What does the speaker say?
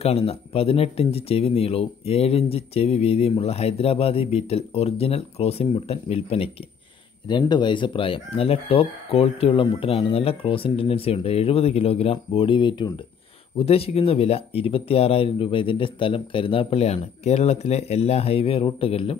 കാണുന്ന 18 ഇഞ്ച് ചെവി നീളവും 7 ഇഞ്ച് ചെവി വീതിയുമുള്ള ഹൈദരാബാദി Beetal original crossing മുട്ടൻ വിൽപ്പനയ്ക്ക്. 2 വയസ്സ് പ്രായം. നല്ല ടോപ്പ് ക്വാളിറ്റിയുള്ള മുട്ടനാണ്. നല്ല ക്രോസിംഗ് ടെൻഡൻസി ഉണ്ട്. 70 കിലോഗ്രാം ബോഡി വെയിറ്റും ഉണ്ട്. ഉദ്ദേശിക്കുന്ന വില 26,000 രൂപ. ഇതിന്റെ സ്ഥലം കരുനാഗപ്പള്ളിയാണ്. കേരളത്തിലെ എല്ലാ ഹൈവേ റൂട്ടുകളിലും.